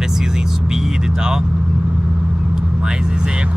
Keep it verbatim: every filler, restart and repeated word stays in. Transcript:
Precisa em subida e tal. Mas isso aí é.